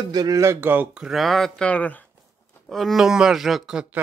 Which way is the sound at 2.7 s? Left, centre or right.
Centre.